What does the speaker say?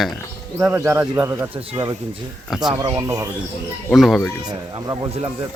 এভাবে যারা যেভাবে খাচ্ছে সেভাবে কিনছে, কিন্তু আমরা অন্যভাবে কিনছি। অন্যভাবে কিনছে। হ্যাঁ, আমরা বলছিলাম যে।